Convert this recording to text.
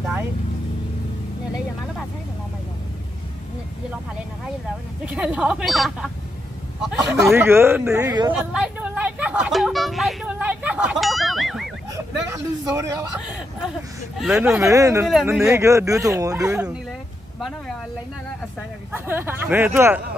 Đấy. Này lấy giờ má nó bà thấy thằng lòng mày rồi. Giờ lòng phải lên là cái gì đâu nè, cái lòng mày à. 那个。来弄来弄来弄来弄。那个လူဆိုးတယ်ပါ 来弄没？那个ดูตรงดูตรง နေလေဘာနော်ရလိုင်းနာလာအဆိုင်ရ 没对。